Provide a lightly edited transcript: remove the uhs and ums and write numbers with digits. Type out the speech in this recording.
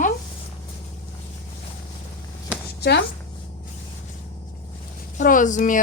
Ще. Розмір.